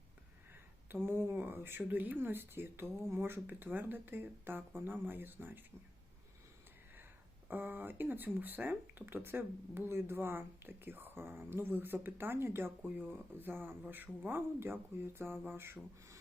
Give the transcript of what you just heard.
Тому щодо рівності, то можу підтвердити, так, вона має значення. І на цьому все. Тобто це були два таких нових запитання. Дякую за вашу увагу, дякую за вашу.